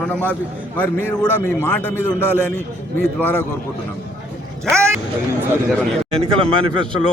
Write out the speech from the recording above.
రుణమాఫీ. మరి మీరు కూడా మీ మాట మీద ఉండాలి అని మీ ద్వారా కోరుకుంటున్నాం. ఎన్నికల మేనిఫెస్టోలో.